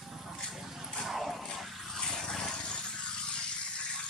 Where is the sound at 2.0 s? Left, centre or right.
Centre.